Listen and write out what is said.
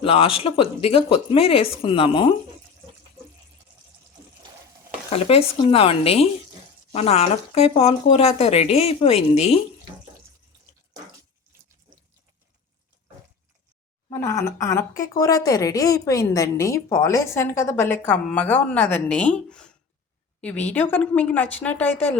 లాస్ట్లో కొద్దిగా కొత్తిమీర వేసుకుందాము. కలిపేసుకుందామండి. మన ఆనపకాయ పాలకూర అయితే రెడీ అయిపోయింది. మన ఆనపకాయ కూర అయితే రెడీ అయిపోయిందండి. పాలు వేసాను కదా, భలే కమ్మగా ఉన్నదండి. ఈ వీడియో కనుక మీకు నచ్చినట్టయితే.